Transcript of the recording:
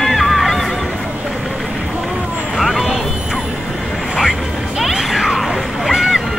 Battle 2. Fight!